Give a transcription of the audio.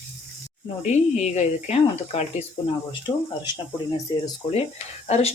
ನೋಡಿ, ಈಗ ಇದಕ್ಕೆ ಒಂದು 1/4 ಟೀ ಸ್ಪೂನ್ ಆಗುವಷ್ಟು ಅರಿಶಿನ ಪುಡಿನ ಸೇರಿಸ್ಕೊಳ್ಳಿ. ಅರಿಶಿನ.